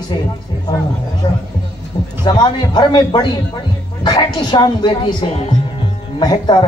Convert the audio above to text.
से, जमाने भर में बड़ी घर की शान बेटी से महकता।